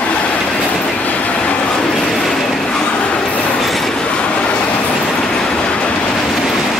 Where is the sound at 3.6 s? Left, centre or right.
Centre.